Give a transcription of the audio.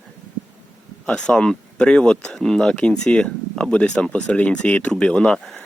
А сам привод на кінці або десь там посередині цієї труби, вона.